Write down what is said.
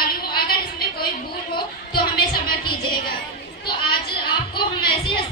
हूँ। अगर इसमें कोई भूल हो तो हमें क्षमा कीजिएगा। तो आज आपको हम ऐसी।